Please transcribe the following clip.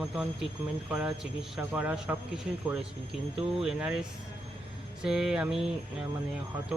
মতন ট্রিটমেন্ট করা, চিকিৎসা করা সব কিছুই করেছি, কিন্তু এনআরএসে আমি মানে।